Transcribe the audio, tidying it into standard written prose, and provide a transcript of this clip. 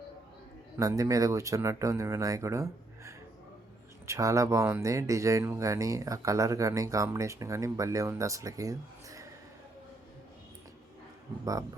నంది మీద కూర్చున్నట్టు ఉంది వినాయకుడు. చాలా బాగుంది డిజైన్ కానీ, ఆ కలర్ కానీ, కాంబినేషన్ కానీ భలే ఉంది అసలుకి. బాబా.